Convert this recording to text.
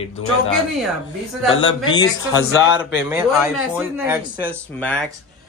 चौके नहीं है, 20,000। मतलब 20,000 रुपए में iPhone XS max.